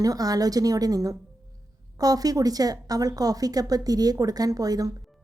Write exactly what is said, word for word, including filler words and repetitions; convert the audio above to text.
അനു ആലോചനയോടെ നിന്നു. കോഫി കുടിച്ച് അവൾ കോഫി കപ്പ് തിരികെ കൊടുക്കാൻ പോയതും.